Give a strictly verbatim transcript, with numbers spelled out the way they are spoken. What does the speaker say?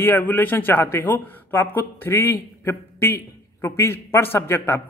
Revaluation चाहते हो तो आपको three fifty rupees per subject आपको।